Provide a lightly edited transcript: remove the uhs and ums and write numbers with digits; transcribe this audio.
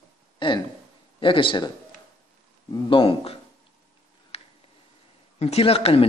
n، ياك الشباب؟ Donc انطلاقا من.